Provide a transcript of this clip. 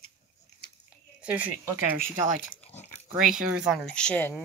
Seriously, look at her. She got like gray hairs on her chin.